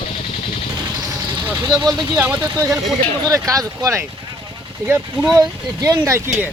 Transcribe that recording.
অসুবিধা বলতে কি, আমাদের তো এখানে প্রতি বছরে কাজ করে, এখানে পুরো ড্রেন নাই ক্লিয়ার।